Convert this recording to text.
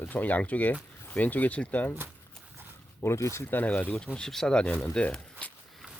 총 양쪽에 왼쪽에 7단, 오른쪽에 7단 해가지고 총 14단이었는데.